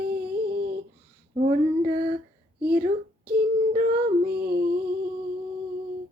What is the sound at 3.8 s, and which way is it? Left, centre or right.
Music, right.